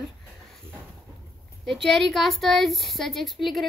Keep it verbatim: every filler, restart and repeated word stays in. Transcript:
Deci, Eric, astăzi să-ți explic.